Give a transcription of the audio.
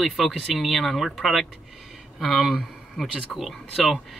Really focusing me in on work product, which is cool. So.